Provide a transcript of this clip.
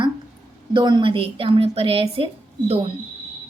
2मध्ये, त्यामुळे पर्याय असेल 2.